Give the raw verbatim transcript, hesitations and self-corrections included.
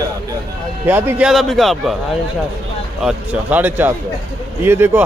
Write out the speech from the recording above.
ख्याति क्या था बिका आपका? अच्छा, साढ़े चार सौ। ये देखो।